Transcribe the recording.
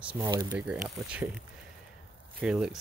Smaller, bigger apple tree. Here, look.